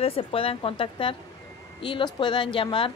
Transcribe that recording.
Se puedan contactar y los puedan llamar.